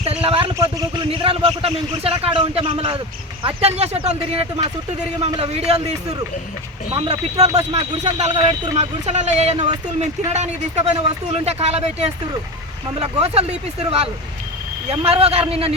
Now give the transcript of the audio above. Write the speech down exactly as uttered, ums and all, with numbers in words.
తెల్లవార్లు పొద్దుగుకులు నిద్రలు పోకుండా మేము గుడిసెల కాడ ఉంటే మమ్మల్ని హత్యలు చేసేటోళ్ళు తిరిగినట్టు మా చుట్టూ తిరిగి మమ్మల్ని వీడియోలు తీస్తుర్రు. మమ్మల్ని పెట్రోల్ బస్ మా గుడిసెలు తలగబెడుతురు. మా గుడిసెలలో ఏమైనా వస్తువులు మేము తినడానికి తీసుకుపోయిన వస్తువులు ఉంటే కాలబెట్టేస్తుర్రు. మమ్మల్ని గోసలు తీపిస్తురు వాళ్ళు. ఎంఆర్ఓ గారు నిన్న.